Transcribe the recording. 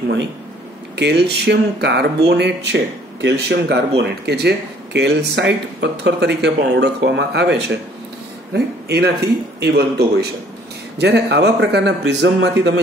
Calcium carbonate છે, calcium carbonate કે જે કેલ્સાઇટ પથ્થર તરીકે પણ ઓળખવામાં આવે છે, રાઈટ, એનાથી એ બનતો હોય છે. જ્યારે આવા પ્રકારના પ્રિઝમમાંથી તમે